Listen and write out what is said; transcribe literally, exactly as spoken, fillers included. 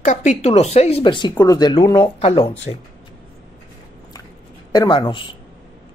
Capítulo seis, versículos del uno al once. Hermanos,